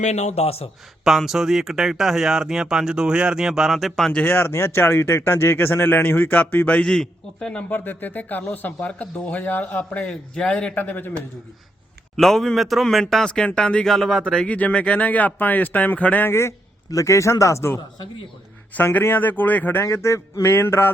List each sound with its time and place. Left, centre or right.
1.0 s speech: centre
4.1 s speech: left
6.8 s a man's voice: centre
7.7 s speech: left
10.1 s a man's voice: centre
10.8 s speech: left
12.1 s a man's voice: centre
14.4 s speech: left
16.3 s speech: left
16.9 s a sound: left
18.7 s speech: left
19.8 s a sound: left